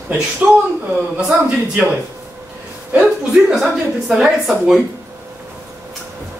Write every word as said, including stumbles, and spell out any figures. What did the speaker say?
Значит, что он э, на самом деле делает? Этот пузырь на самом деле представляет собой